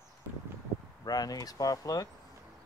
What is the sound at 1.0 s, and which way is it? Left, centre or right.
Speech, left.